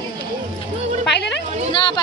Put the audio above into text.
ପାଇଲେ ନା? ନା।